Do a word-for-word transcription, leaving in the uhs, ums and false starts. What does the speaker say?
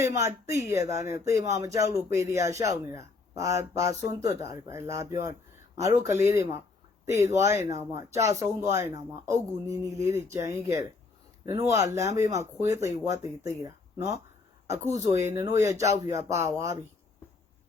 မှာတိရတာနဲ့သေမှာမကြောက်လို့ပေတရာလျှောက်နေတာ။ဘာဘာစွန်းတွတ်တာတွေပါလာပြောငါတို့ကလေးတွေမှာသေသွားရင်တော့မှကြာဆုံးသွားရင်တော့မှအုတ်ဂူနီနီလေးတွေကြံရစ်ခဲ့တယ်နင်တို့ကလမ်းဘေးမှာခွေးသေဝက်သေသေတာနော်အခုဆိုရင်နင်တို့ရဲ့ကျောက်ဖြူကပါသွားပြီ။